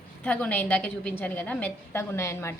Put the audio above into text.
మెత్తగా ఉన్నాయి, ఇందాకే చూపించాను కదా, మెత్తగా ఉన్నాయన్నమాట.